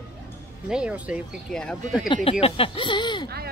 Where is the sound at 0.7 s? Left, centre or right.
Centre.